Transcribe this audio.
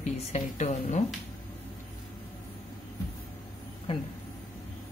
പീസായിട്ട് വന്നു. കണ്ടോ?